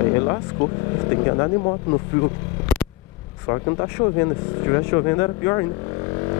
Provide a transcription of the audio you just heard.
Aí lascou. Tem que andar de moto no frio. Só que não tá chovendo. Se estiver chovendo era pior ainda.